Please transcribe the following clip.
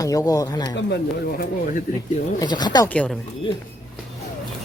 요거 하나요. 잠깐만요. 이거 하고 해드릴게요. 네, 저 갔다 올게요, 그러면. 예.